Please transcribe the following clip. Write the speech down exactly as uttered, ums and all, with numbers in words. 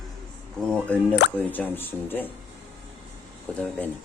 Bunu önüne koyacağım şimdi. Bu da benim.